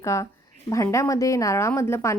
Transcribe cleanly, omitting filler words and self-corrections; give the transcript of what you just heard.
एका भांड्यामध्ये नारळामधलं पाणी.